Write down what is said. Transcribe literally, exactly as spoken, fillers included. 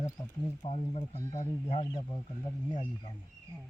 પત્ની પાણી પર કંટાળી બિહાર દે, પણ કંટાળી નહીં આવ્યું કામ.